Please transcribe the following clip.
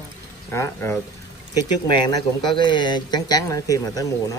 Đó, rồi cái trước men nó cũng có cái trắng trắng nữa, khi mà tới mùa nó.